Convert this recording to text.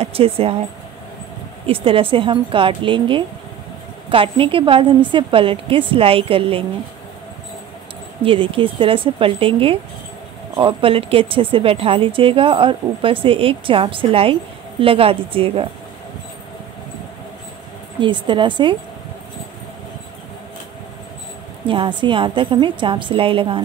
अच्छे से आए। इस तरह से हम काट लेंगे। काटने के बाद हम इसे पलट के सिलाई कर लेंगे। ये देखिए, इस तरह से पलटेंगे और पलट के अच्छे से बैठा लीजिएगा और ऊपर से एक चाप सिलाई लगा दीजिएगा। ये इस तरह से यहाँ से यहाँ तक हमें चाप सिलाई लगाना।